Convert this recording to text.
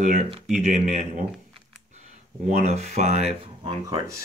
EJ Manuel, 1 of 5 on card.